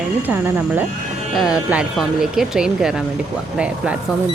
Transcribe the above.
കഴിഞ്ഞിട്ടാണ് നമ്മൾ പ്ലാറ്റ്ഫോമിലേക്ക് ട്രെയിൻ കയറാൻ വേണ്ടി പോവുക. പ്ലാറ്റ്ഫോം.